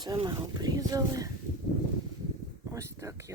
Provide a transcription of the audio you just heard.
Це ми обрізали. Ось так я.